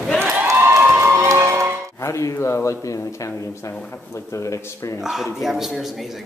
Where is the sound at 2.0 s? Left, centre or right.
Left.